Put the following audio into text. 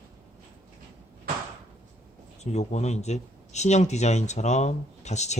지금 요거는 이제 신형 디자인처럼 다시.